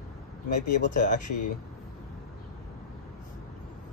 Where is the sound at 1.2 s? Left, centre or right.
Left.